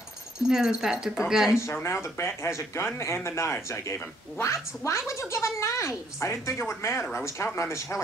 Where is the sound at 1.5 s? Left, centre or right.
Left.